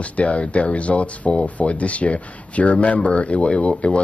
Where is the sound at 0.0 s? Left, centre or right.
Left.